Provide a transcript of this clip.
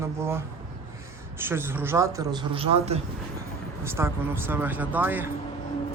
Було щось згружати, розгружати. Ось так воно все виглядає.